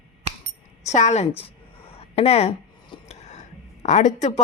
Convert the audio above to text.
Challenge என்ன? அடுத்து.